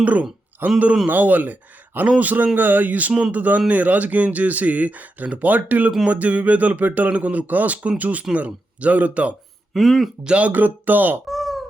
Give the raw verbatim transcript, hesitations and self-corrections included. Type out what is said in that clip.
ఉండరు, అందరూ నా వాళ్ళే. అనవసరంగా ఇసుమంత దాన్ని రాజకీయం చేసి రెండు పార్టీలకు మధ్య విభేదాలు పెట్టాలని కొందరు కాసుకుని చూస్తున్నారు. జాగ్రత్త, జాగ్రత్త.